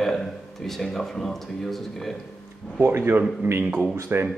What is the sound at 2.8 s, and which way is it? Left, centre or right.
A man's voice, right.